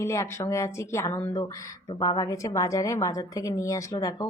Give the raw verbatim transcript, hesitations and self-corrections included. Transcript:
মিলে একসঙ্গে আছি, কি আনন্দ। তো বাবা গেছে বাজারে, বাজার থেকে নিয়ে আসলো দেখো।